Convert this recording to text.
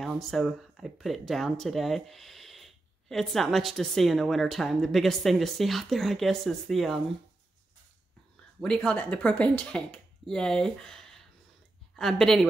So I put it down today. It's not much to see in the wintertime. The biggest thing to see out there, I guess, is the, what do you call that? The propane tank. Yay. But anyway.